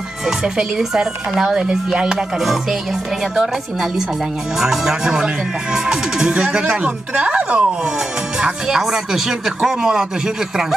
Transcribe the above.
Feliz de estar al lado de Leslie Águila, Karen Tello, Estrella Torres y Naldi Saldaña, ¿no? Ay, ya, qué bonito. Contenta. ¿Y qué tal? Encontrado! Ahora te sientes cómoda, te sientes tranquila.